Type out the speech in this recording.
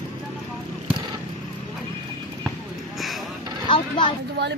Out ball.